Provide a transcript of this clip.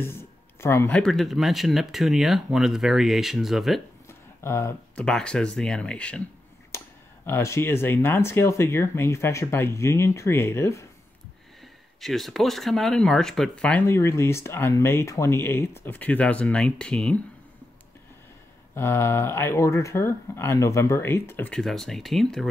From Hyperdimension Neptunia, one of the variations of it. The box says the animation. She is a non-scale figure manufactured by Union Creative. She was supposed to come out in March, but finally released on May 28th of 2019. I ordered her on November 8th of 2018. There